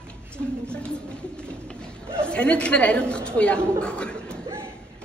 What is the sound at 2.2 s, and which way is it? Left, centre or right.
A woman's voice, centre.